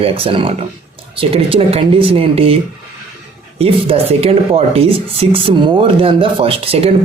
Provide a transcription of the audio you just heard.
X అనమాట. So ఇక్కడ ఇచ్చిన కండిషన్ ఏంటి? If the second part is 6 more than the first. Second.